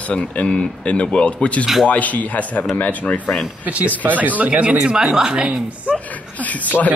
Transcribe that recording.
In the world, which is why she has to have an imaginary friend. But she's focused. She has all these big dreams. She's like